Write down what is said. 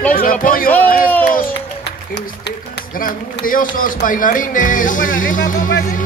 El apoyo a estos grandiosos bailarines.